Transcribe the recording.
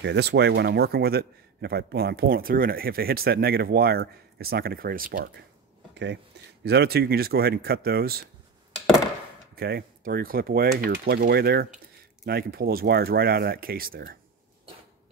Okay, this way when I'm working with it, and when I'm pulling it through and if it hits that negative wire, it's not going to create a spark. Okay, these other two, you can just go ahead and cut those. Okay, throw your clip away, your plug away there. Now you can pull those wires right out of that case there.